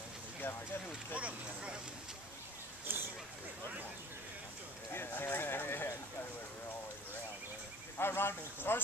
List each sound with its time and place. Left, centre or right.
1.1 s speech: centre
2.9 s speech: right
4.9 s speech: left
8.0 s speech: left